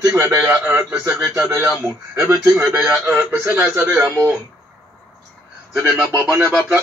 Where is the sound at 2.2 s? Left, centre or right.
Right.